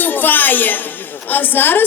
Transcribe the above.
Ступає. А зараз.